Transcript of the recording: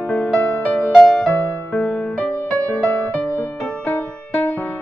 (no speech)